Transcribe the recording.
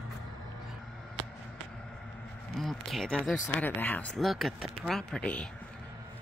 Okay, the other side of the house. Look at the property.